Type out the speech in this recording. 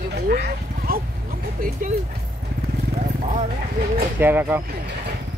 Bụi ốc không có tiền chứ. Xe ra con.